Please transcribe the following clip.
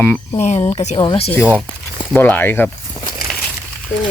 แม่นก็สิออกแล้วสิ สิออกบ่หลายครับ